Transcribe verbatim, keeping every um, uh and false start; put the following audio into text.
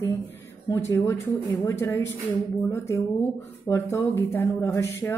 હું જેવો છું એવો જ રહીશ. એવું બોલો તેવું વર્તો, ગીતાનું રહસ્ય.